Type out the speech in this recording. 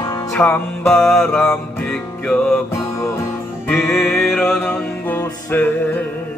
찬바람 비껴 불어 이르는 곳에.